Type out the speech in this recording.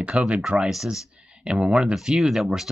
The COVID crisis, and were one of the few that were still